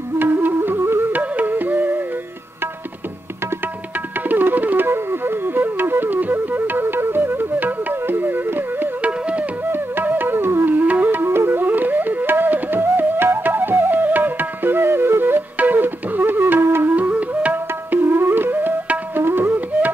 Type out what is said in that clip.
(no speech)